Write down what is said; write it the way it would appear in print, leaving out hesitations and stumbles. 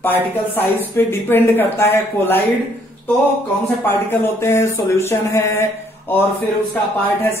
Particle size पे depend करता है कोलाइड। तो कौन से पार्टिकल होते हैं, सॉल्यूशन है, और फिर उसका पार्ट है।